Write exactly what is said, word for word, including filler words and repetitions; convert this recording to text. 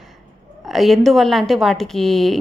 ఎందువల్ల అంటే వాటికి.